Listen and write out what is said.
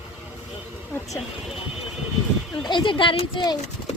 আচ্ছা, এই যে গাড়ি যে।